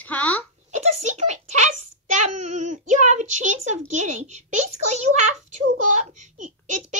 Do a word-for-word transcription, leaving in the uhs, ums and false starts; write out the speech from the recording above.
Huh? It's a secret test that um, you have a chance of getting. Basically, you have to go up. It's